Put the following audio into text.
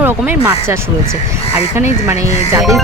রকমের মাছ চাষ রয়েছে। আর এখানে মানে যাদের